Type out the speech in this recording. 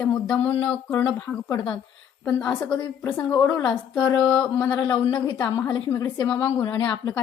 मुद्दामून करणं भाग पडतात. पण असं कधी प्रसंग ओढवलाच तर मनाला लावून न घेता महालक्ष्मीकडे सेवा मागून आणि आपलं कार्य.